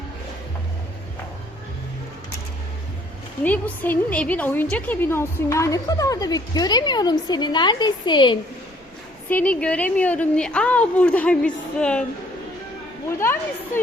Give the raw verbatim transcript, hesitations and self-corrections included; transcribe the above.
Ne bu senin evin, oyuncak evin olsun ya. Ne kadar da büyük. Göremiyorum seni. Neredesin? Seni göremiyorum. Ne? Aa, buradaymışsın. Buradaymışsın.